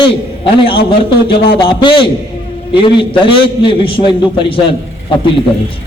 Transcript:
અને આ વર્તો જવાબ આપે એવી દરેકને વિશ્વ હિન્દુ પરિષદ અપીલ કરે છે.